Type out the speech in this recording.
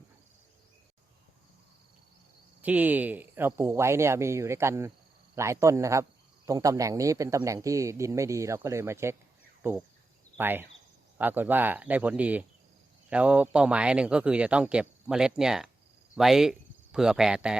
ที่เราปลูกไว้เนี่ยมีอยู่ด้วยกันหลายต้นนะครับ ตรงตำแหน่งนี้เป็นตำแหน่งที่ดินไม่ดีเราก็เลยมาเช็คปลูก ไป ปรากฏว่าได้ผลดีแล้วเป้าหมายหนึ่งก็คือจะต้องเก็บเมล็ดเนี่ย ไว้เผื่อแผ่แต่